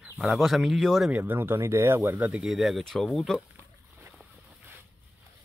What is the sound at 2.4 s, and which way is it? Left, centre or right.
Speech, centre.